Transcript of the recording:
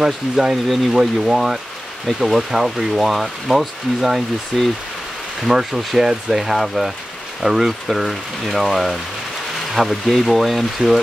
Much design it any way you want, make it look however you want. Most designs you see, commercial sheds, they have a roof that are, you know, have a gable end to it.